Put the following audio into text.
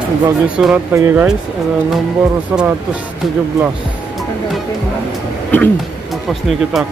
Bagi surat lagi guys, ada nombor 117. Lepas ni kita